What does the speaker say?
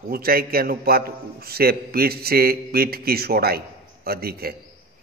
ऊंचाई के अनुपात से पीठ की चौड़ाई अधिक है।